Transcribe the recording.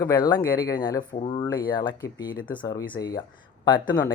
വെള്ളം കയറി കഴിഞ്ഞാൽ ഫുള്ള് ഇളക്കി പീരുത്ത് സർവീസ് ചെയ്യുക പറ്റുന്നുണ്ടെങ്കിൽ.